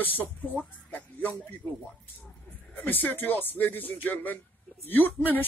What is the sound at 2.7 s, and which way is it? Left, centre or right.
Speech, left.